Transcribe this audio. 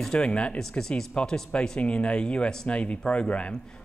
He's doing that is because he's participating in a US Navy program.